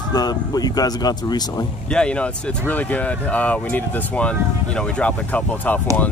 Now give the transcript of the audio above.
What you guys have gone through recently? Yeah, you know, it's really good. We needed this one. You know, we dropped a couple tough ones.